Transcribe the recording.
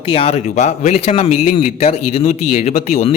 6 രൂപ. വെളിച്ചെണ്ണ milling litre 271.